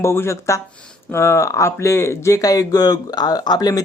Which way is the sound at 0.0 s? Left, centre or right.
Left.